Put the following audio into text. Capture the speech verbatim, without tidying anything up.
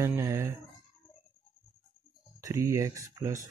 है three x plus.